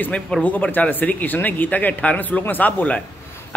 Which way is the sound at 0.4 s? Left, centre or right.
Centre.